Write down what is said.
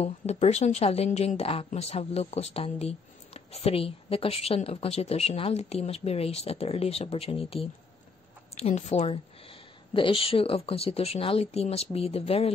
The person challenging the act must have locus standi. 3. The question of constitutionality must be raised at the earliest opportunity. And 4. The issue of constitutionality must be the very